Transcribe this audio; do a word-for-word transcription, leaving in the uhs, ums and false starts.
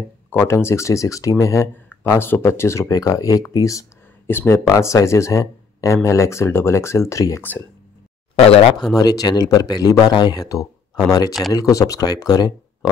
Cotton sixty sixty में है, पाँच सौ पच्चीस रुपये का एक पीस। इसमें पांच साइजेस हैं, M L X L double X L three X L. अगर आप हमारे चैनल पर पहली बार आए हैं तो हमारे चैनल को सब्सक्राइब करें।